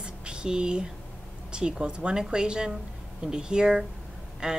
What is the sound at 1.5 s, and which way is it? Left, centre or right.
Speech, centre.